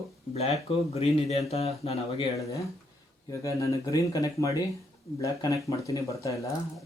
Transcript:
Black, green ಇದೆ ಅಂತ ನಾನು ಅವಾಗೇ ಹೇಳಿದೆ. ಇವಾಗ ನಾನು ಗ್ರೀನ್ ಕನೆಕ್ಟ್ ಮಾಡಿ ಬ್ಲ್ಯಾಕ್ ಕನೆಕ್ಟ್ ಮಾಡ್ತೀನಿ, ಬರ್ತಾ ಇಲ್ಲ.